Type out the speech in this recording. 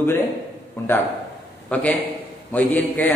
യൂട്യൂബിൽ ഉണ്ടാകും. Okay, Moideen K.